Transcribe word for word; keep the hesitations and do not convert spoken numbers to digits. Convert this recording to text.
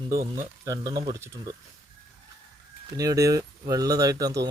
ഒന്ന് രണ്ടെണ്ണം പൊടിച്ചിട്ടുണ്ട്. പിന്നെ ഇവിടെ വെള്ളതായിട്ടാണ് തോന്നുന്നു.